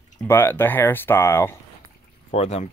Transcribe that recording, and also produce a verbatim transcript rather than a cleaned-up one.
But the hairstyle for them.